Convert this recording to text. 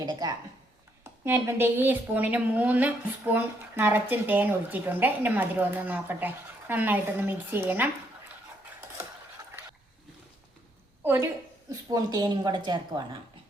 എടുക്കാം. ഞാനിപ്പം ഈ സ്പൂണിന് 3 സ്പൂൺ നിറച്ചും തേൻ ഒഴിച്ചിട്ടുണ്ട്. എന്റെ മധുരം ഒന്ന് നോക്കട്ടെ. നന്നായിട്ടൊന്ന് മിക്സ് ചെയ്യണം. 1 സ്പൂൺ തേനും കൂടെ ചേർക്കുവാണ്.